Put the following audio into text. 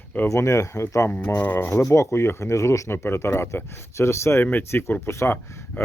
Вони там глибоко, їх незручно перетирати. Через це і ми ці корпуса.